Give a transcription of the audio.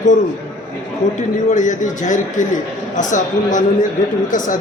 करून खोटी निवड यादी जाहीर केली, असं आपण माननीय गट विकास.